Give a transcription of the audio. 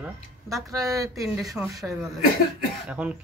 Doctor তিনটে সমস্যাই বলে। এখন।